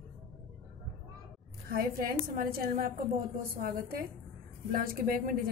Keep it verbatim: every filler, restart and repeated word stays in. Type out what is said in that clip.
Hi friends, हमारे channel में आपका बहुत बहुत स्वागत है। ब्लाउज के बैक में डिजाइन।